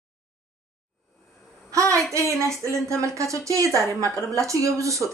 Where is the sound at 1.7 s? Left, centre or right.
Right.